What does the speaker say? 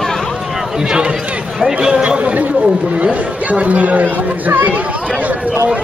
Hij was een goede opening, hè, van die.